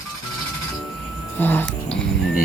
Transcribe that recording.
Ini.